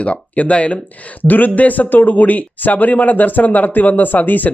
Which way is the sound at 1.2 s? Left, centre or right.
Left.